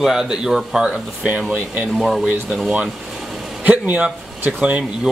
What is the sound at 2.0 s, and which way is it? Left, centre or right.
Speech, centre.